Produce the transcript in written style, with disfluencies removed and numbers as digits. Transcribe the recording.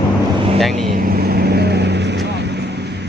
แผงนี้